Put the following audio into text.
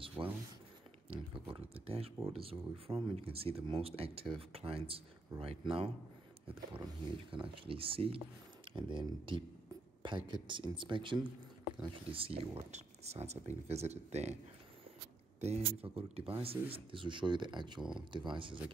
As well. And if I go to the dashboard, is where we're from, and you can see the most active clients right now. At the bottom here, you can actually see, and then deep packet inspection, you can actually see what sites are being visited there. Then if I go to devices, this will show you the actual devices.